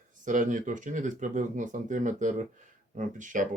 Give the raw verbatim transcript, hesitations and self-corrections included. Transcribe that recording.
Середньої товщини, десь приблизно сантиметр підщепу.